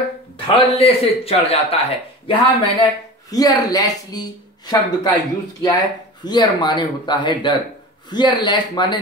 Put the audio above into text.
धड़ल्ले से चढ़ जाता है। यहां मैंने फियरलेसली शब्द का यूज किया है। फियर माने होता है डर, फियरलेस माने।